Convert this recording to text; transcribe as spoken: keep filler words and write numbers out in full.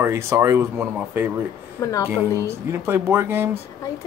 Sorry was one of my favorite Monopoly. games. You didn't play board games? I